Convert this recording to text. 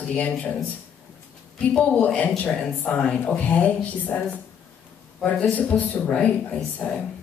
To the entrance. People will enter and sign, okay, she says. What are they supposed to write, I say.